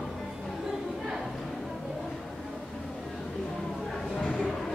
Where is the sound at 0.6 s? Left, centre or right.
Centre.